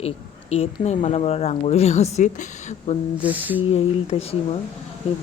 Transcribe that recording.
येत नाही मला रांगोळी व्यवस्थित, पण जशी येईल तशी मग. हे.